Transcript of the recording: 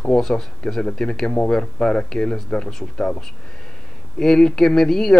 Cosas que se le tiene que mover para que les dé resultados. El que me diga